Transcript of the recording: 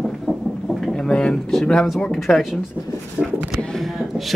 And then she's been having some more contractions.